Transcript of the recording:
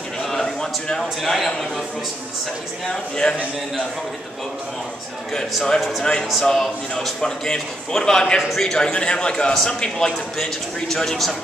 You gonna eat whatever you want to now? Tonight I'm gonna go throw some Dos Equis down. Yeah. And then probably hit the boat tomorrow. So. Good. So after tonight, it's all, you know, just fun and games. But what about after prejudging? Are you gonna have like some people like to binge at prejudging. Some